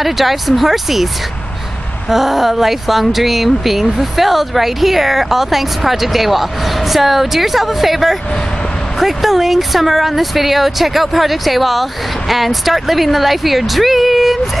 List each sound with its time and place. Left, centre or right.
0.0 s speech: centre
2.0 s speech: centre